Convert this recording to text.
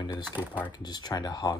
To the skate park and just trying to hog.